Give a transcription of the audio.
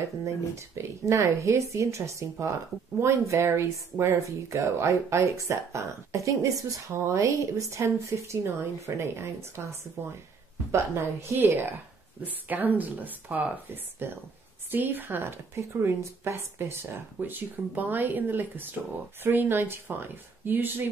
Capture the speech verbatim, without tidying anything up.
Than they need to be. Now, here's the interesting part. Wine varies wherever you go. I, I accept that. I think this was high. It was ten fifty-nine for an eight ounce glass of wine. But now here, the scandalous part of this bill. Steve had a Picaroons Best Bitter, which you can buy in the liquor store, three ninety-five. Usually